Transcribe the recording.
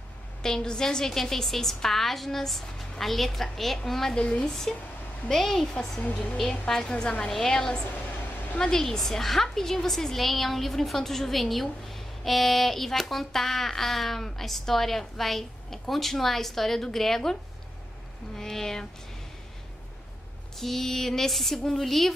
Tem 286 páginas, a letra é uma delícia, bem facinho de ler, páginas amarelas, uma delícia. Rapidinho vocês leem, é um livro infanto-juvenil, e vai contar a história, vai continuar a história do Gregor, que nesse segundo livro.